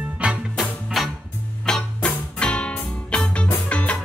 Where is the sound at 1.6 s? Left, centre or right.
Centre.